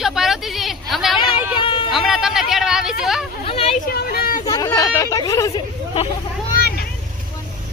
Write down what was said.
પાર્વતીજી, અમે હમણાં તમને તેડવા આવી છીએ હો.